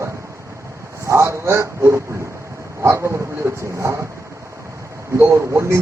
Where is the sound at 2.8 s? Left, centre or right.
Right.